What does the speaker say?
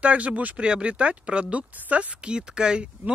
Также будешь приобретать продукт со скидкой.